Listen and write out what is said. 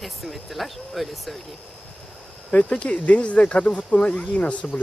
Teslim ettiler. Öyle söyleyeyim. Evet, peki Denizli'de kadın futboluna ilgiyi nasıl buluyorsunuz?